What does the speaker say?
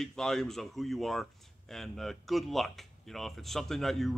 Volumes of who you are, and good luck. You know, if it's something that you